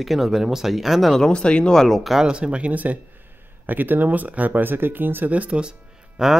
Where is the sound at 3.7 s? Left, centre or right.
Right.